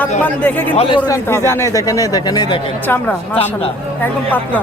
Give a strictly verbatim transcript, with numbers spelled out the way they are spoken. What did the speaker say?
মান দেখে কিন্তু গরু নিতে হবে। ফ্রিজিয়ান, এই দেখেন, এই দেখেন, এই দেখেন। চামড়া চামড়া। মাশাআল্লাহ, একদম পাতলা।